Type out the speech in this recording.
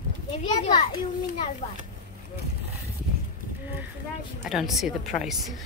I don't see the price.